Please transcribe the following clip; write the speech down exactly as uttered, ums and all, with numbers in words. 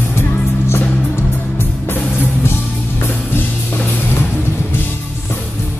Разочарованы.